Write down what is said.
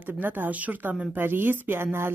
ابنتها الشرطة من باريس بأنها.